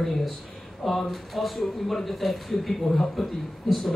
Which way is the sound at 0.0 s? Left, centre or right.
Centre.